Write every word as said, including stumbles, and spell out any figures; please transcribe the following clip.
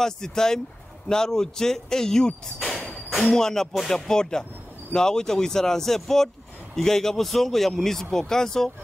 First time naroche e youth, omwana bodaboda nagocha goisaransa eboard iga iga Bosongo ya Municipal Council.